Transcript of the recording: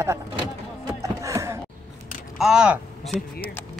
Ah! You see?